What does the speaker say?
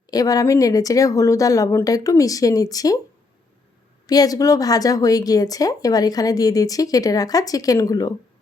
এবার আমি নেড়েচেড়ে হলুদ আর লবণটা একটু মিশিয়ে নিচ্ছি। পেঁয়াজগুলো ভাজা হয়ে গিয়েছে। এবার এখানে দিয়ে দিচ্ছি কেটে রাখা চিকেনগুলো।